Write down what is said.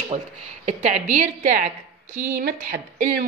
قلت التعبير تاعك كيما تحب.